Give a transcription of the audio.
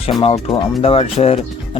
માવઠું અમદાવાદ શહેર.